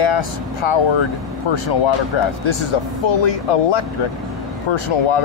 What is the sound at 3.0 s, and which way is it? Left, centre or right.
Speech, left.